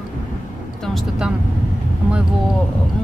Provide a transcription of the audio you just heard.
Потому что там моего